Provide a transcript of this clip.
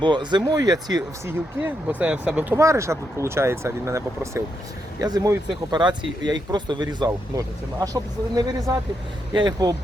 Бо зимою я ці всі гілки, бо це я в себе товариша тут, виходить, він мене попросив. Я зимою цих операцій, я їх просто вирізав ножницями. А щоб не вирізати, я їх.